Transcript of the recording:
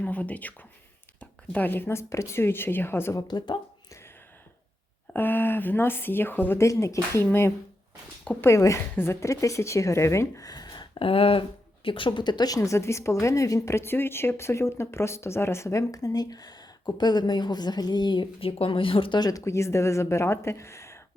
Водичку. Так, далі в нас працююча є газова плита. В нас є холодильник, який ми купили за 3000 гривень. Якщо бути точним, за 2,5 він працюючий абсолютно, просто зараз вимкнений. Купили ми його взагалі в якомусь гуртожитку, їздили забирати.